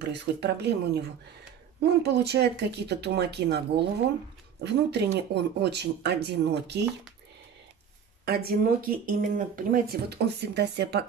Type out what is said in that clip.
Происходит проблема у него. Ну, он получает какие-то тумаки на голову. Внутренне он очень одинокий. Одинокий именно, понимаете, вот он всегда себя